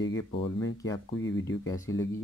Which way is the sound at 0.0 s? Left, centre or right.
Left.